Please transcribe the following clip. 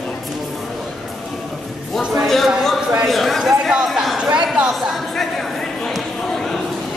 Work from there, work from there. Drag off that, drag off that.